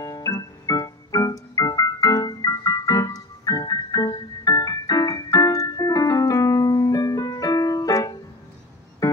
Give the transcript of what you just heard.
(no speech)